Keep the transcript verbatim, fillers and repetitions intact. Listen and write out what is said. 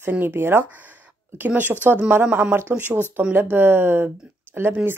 في النبيره. كما شفتوا هاد المرة ما عمرتلهمش وسطهم لا ب... لا.